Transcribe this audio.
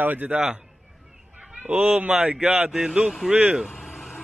Hojjetaa. Oh my God, they look real.